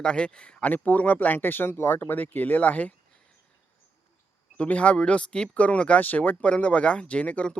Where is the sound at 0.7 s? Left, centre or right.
Left.